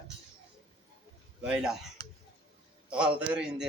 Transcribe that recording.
Böyle. Kaldır indi.